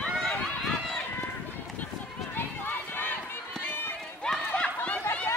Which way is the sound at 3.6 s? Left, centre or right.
Left.